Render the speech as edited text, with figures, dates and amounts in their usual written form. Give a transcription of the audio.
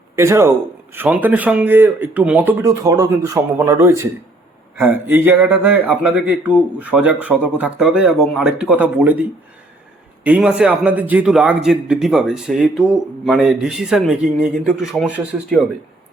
এছাড়াও সন্তানের সঙ্গে একটু মতবিরোধ হওয়ারও কিন্তু সম্ভাবনা রয়েছে। হ্যাঁ, এই জায়গাটাতে আপনাদেরকে একটু সজাগ সতর্ক থাকতে হবে। এবং আরেকটি কথা বলে দিই, এই মাসে আপনাদের যেহেতু রাগ যে বৃদ্ধি পাবে, সেহেতু মানে ডিসিশান মেকিং নিয়ে কিন্তু একটু সমস্যার সৃষ্টি হবে।